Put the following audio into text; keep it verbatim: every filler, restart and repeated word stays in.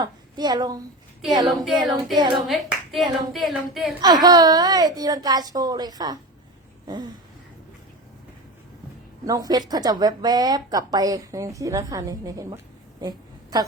เตี้ยลง เตี้ยลงเตี้ยลงเตี้ยลงเฮ้ยเตี้ยลงเตี้ยลงเตี้ยลง เอ้ยตีลังกาโชว์เลยค่ะ น้องเพชรเขาจะแวบๆกลับไปนี่ทีนะคะนี่นี่เห็นไหมนี่ถ้า